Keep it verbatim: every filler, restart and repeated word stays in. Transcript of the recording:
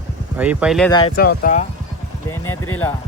भाई, पहिले जायचा होता लेण्याद्रीला.